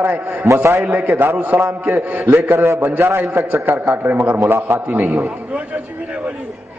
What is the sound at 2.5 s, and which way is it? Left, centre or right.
Speech, right.